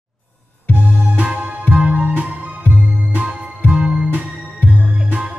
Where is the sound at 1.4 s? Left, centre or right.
Right.